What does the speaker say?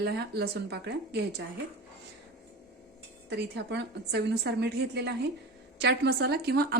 ह्या लसूण पाकळ्या घ्यायच्या आहेत. तर इथे आपण चवीनुसार मीठ घेतलेलं आहे. चाट मसाला किंवा.